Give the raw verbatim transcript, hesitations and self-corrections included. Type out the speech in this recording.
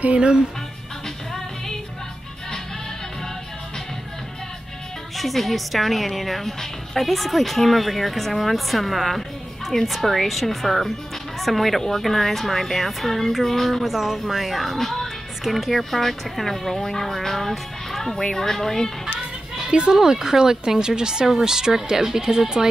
Paint them. She's a Houstonian, you know. I basically came over here because I want some uh, inspiration for some way to organize my bathroom drawer with all of my um, skincare products are kind of rolling around waywardly. These little acrylic things are just so restrictive because it's like